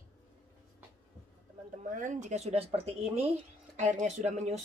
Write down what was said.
Teman-teman, jika sudah seperti ini, airnya sudah menyusut.